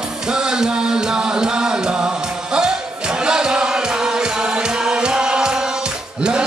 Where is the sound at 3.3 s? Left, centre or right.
Centre.